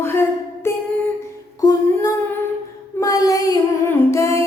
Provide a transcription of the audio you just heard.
മോഹത്തിൻ കുന്നും മലയും.